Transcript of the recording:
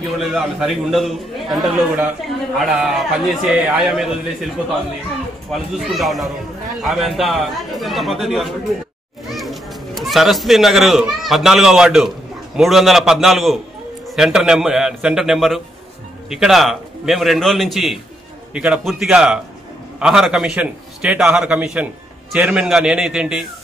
ఇవ్వలేదు, ఆమె సరిగ్గా ఉండదు. సెంటర్లో కూడా ఆడ పనిచేసే ఆయా మీద వదిలేసి వెళ్ళిపోతా ఉంది. వాళ్ళు చూసుకుంటా ఉన్నారు. ఆమె అంత పద్ధతి కాదు. Saraswati Nagar 14వ ward 314 centre number. ఇక్కడ మేము 2 రోజుల నుంచి ఇక్కడ పూర్తిగా ఆహార కమిషన్, స్టేట్ ఆహార కమిషన్ చైర్మన్గా నేనైతేంటి,